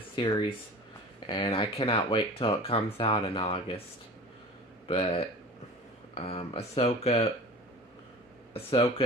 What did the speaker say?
Series, and I cannot wait till it comes out in August. But Ahsoka